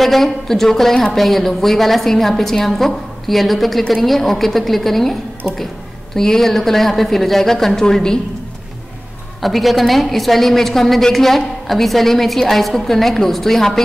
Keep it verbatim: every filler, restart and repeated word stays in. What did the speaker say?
गए तो जो कलर यहाँ पे है येलो, वही वाला सेम यहाँ पे चाहिए हमको, तो येलो पे क्लिक करेंगे, ओके पे क्लिक करेंगे, ओके, तो ये येलो कलर यहाँ पे फिल हो जाएगा। Control D. अभी क्या करना है, इस वाली इमेज को हमने देख लिया है, अभी इस वाली इमेज की आईज को करना है क्लोज, तो यहाँ पे।